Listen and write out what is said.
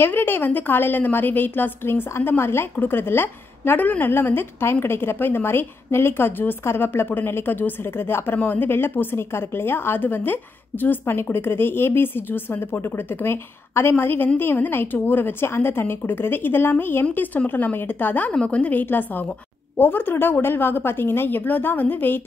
Everyday வந்து காலையில் இந்த மாதிரி weight loss drinks அந்த மாதிரிலாம் கொடுக்குறதில்ல. நடுவில் நல்லா வந்து டைம் கிடைக்கிறப்ப இந்த மாதிரி நெல்லிக்காய் ஜூஸ், கருவேப்பிலை போட்டு நெல்லிக்காய் ஜூஸ் எடுக்கிறது, அப்புறமா வந்து வெள்ளை பூசணிக்காய் இருக்கு இல்லையா, அது வந்து ஜூஸ் பண்ணி கொடுக்குறது, ஏபிசி ஜூஸ் வந்து போட்டு கொடுத்துக்குவேன். அதே மாதிரி வெந்தயம் வந்து நைட்டு ஊற வச்சு அந்த தண்ணி கொடுக்குறது. இதெல்லாமே எம்டி ஸ்டொமக்கில் நம்ம எடுத்தால் தான் நமக்கு வந்து வெயிட் லாஸ் ஆகும். ஒவ்வொருத்தரோட உடல் வாகு பார்த்தீங்கன்னா எவ்வளோ தான் வந்து வெயிட்